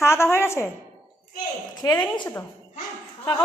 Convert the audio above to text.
খাওয়া দাওয়া হয়ে গেছে? খেয়ে দিয়ে নিয়েছো তো?